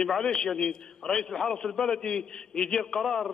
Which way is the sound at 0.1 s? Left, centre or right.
Centre.